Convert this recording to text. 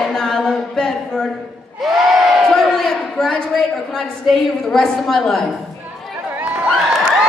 And I love Bedford. Do I really have to graduate, or can I just stay here for the rest of my life?